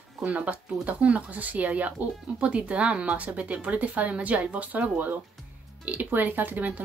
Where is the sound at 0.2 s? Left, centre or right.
Right.